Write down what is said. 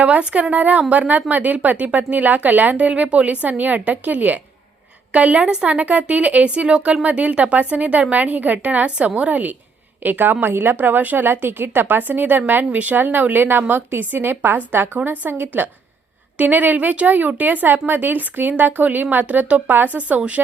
प्रवास करणाऱ्या अंबरनाथमधील पती पत्नीला कल्याण रेल्वे पोलिसांनी अटक केली आहे. कल्याण स्थानकातील एसी लोकलमधील तपासणी दरम्यान ही घटना समोर आली. एका महिला प्रवाशाला तिकीट तपासणी दरम्यान विशाल नवले नामक टीसीने पास दाखवण्यास सांगितलं. तिने रेल्वेच्या UTS ॲपमधील स्क्रीन दाखवली, मात्र तो पास संशय.